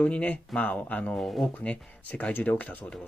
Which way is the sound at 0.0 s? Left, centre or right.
Left.